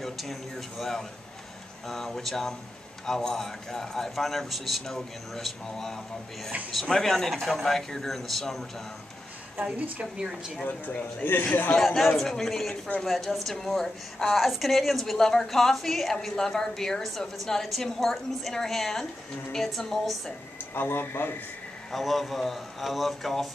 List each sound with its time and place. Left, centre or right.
0.0 s a woman's voice: centre
10.1 s speech: centre
10.6 s speech: left
11.7 s a woman's voice: centre
20.7 s speech: left
21.9 s a woman's voice: centre